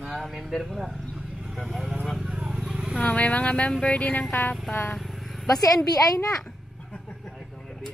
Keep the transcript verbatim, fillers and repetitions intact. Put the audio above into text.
Mga member mo na. Oh, may mga member din ng Kapa. Basi N B I na. Ay, itong N B I.